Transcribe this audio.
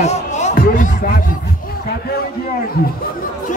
E ele sabe. Cadê o Yang?